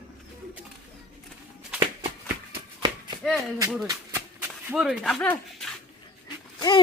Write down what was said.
এই বড়ই বড়ই আপনার।